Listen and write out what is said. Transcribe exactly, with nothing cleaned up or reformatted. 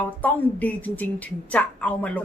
ต้องดีจริง ๆ ถึงจะเอามาลง